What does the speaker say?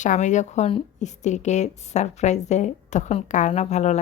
স্বামী যখন স্ত্রীকে সারপ্রাইজ দেয় তখন কার না ভালো লাগে।